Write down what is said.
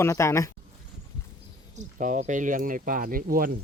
นะตานะ เขาไปเลี้ยงในป่าในอ้วน